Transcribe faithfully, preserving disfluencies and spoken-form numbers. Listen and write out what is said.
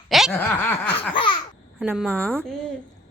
అనమ్మా.